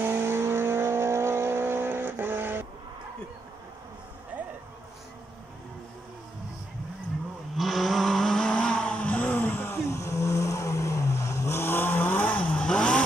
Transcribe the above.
(no speech)